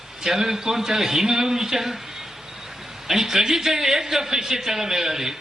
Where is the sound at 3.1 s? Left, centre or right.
Centre.